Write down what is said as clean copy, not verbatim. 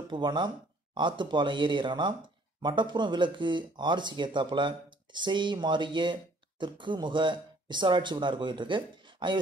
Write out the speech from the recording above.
திருப்புவனம் ஆத்துப்பாலம் ஏறி இறங்கினா மடப்புரம் விளக்கு ஆர்சிக்கு ஏத்தாப்புல திசை மாறிய தெற்கு முக விசாலாட்சி விநாயகர் கோயில் இருக்குது. அங்கே.